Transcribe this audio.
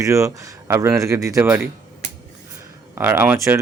Video আপনাদেরকে দিতে পারি। আর আমার চ্যানেল।